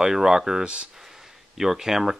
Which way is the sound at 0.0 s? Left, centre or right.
Centre.